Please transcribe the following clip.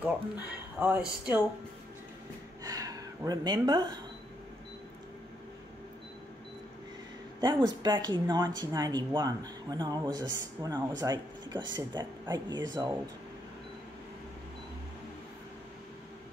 Forgotten. I still remember. That was back in 1981 when I was 8. I think I said that, 8 years old.